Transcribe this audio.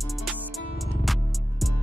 (no speech)